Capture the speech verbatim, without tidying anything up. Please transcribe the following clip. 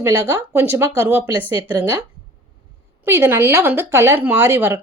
மிளகாய், கொஞ்சமாக கருவேப்பிலை சேர்த்துருங்க. இப்போ இது நல்லா வந்து கலர் மாறி வரட்டும்.